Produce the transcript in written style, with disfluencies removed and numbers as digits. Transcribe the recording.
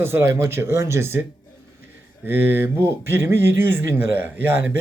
Galatasaray maçı öncesi bu primi 700 bin liraya, yani.